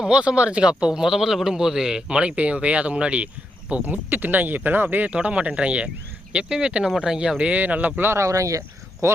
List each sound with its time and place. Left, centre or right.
0.0 s a man's voice: centre
2.0 s a man's voice: right
7.3 s speech: right
8.1 s speech: right